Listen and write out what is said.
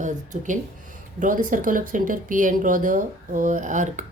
चुकेल. Draw the circle of center P and draw the arc.